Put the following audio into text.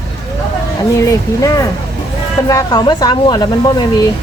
อันนี้เลขผีหน้าเพิ่นว่าเขามาสามงวดแล้วมันบ่แม่วี